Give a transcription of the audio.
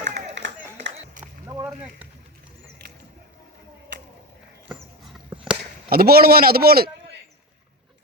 അത് ബോള് മോനെ, അത് ബോള്.